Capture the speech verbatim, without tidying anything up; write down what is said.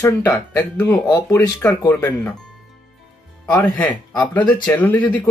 একদম অপরিষ্কার করবেন না। আর হ্যাঁ, আপনাদের চ্যানেলে যদি